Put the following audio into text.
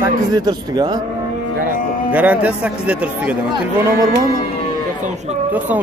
8 litr sutiga, ha? Garantiyasi 8 litr sutiga demak. Telefon nomeri bormi? 93lik. 90.